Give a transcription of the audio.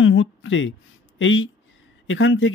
মুহূর্তে এখান থেকে।